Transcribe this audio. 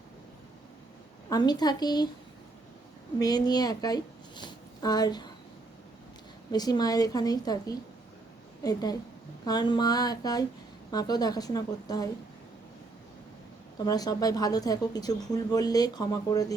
আমি থাকি মেয়ে নিয়ে একাই, আর বেশি মায়ের এখানেই থাকি, এটাই কারণ মা একাই, মাকেও দেখাশোনা করতে হয়। তোমরা সবাই ভালো থেকো, কিছু ভুল বললে ক্ষমা করে দিও।